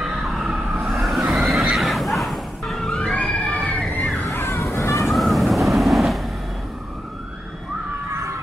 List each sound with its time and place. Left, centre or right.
0.0 s neigh: centre
3.0 s crowd: centre
4.2 s slosh: left
4.7 s vehicle: left
5.1 s vehicle: centre
8.1 s a sound: right